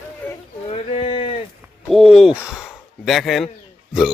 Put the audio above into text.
ও দেখেন।